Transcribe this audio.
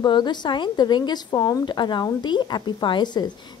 Berger sign, the ring is formed around the epiphysis.